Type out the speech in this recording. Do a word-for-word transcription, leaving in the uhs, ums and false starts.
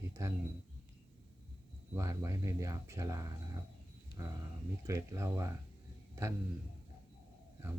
ที่ท่าน วาดไว้ในยามชรานะครับ มีเกร็ดเล่าว่า ท่าน